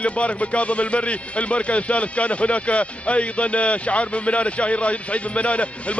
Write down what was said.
مبارك بن كاظم المري. المركز الثالث كان هناك أيضا شعار بن منانه، شاهين راشد سعيد بن منانه.